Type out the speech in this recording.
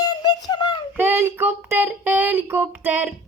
Helikopter, helikopter.